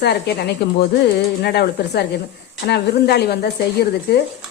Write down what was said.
இருக்கே நினைக்கும் போது என்னடா அவ்வளோ பெருசாக இருக்குன்னு. ஆனால் விருந்தாளி வந்தால் செய்கிறதுக்கு.